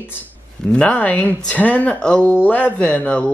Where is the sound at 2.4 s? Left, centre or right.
Left.